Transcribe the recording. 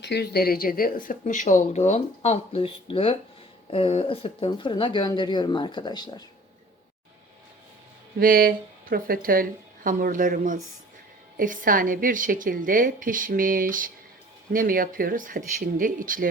200 derecede ısıtmış olduğum altlı üstlü ısıttığım fırına gönderiyorum arkadaşlar. Ve profiterol hamurlarımız efsane bir şekilde pişmiş. Ne mi yapıyoruz? Hadi şimdi içleri.